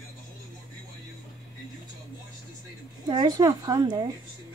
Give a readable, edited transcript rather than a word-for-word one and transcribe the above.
There is no thunder.